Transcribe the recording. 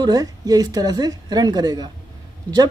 है ये इस तरह से रन करेगा। जब।